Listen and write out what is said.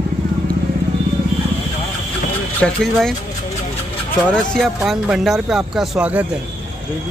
शकील भाई, चौरसिया पान भंडार पे आपका स्वागत है।